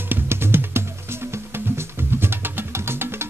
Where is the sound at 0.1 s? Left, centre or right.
Right.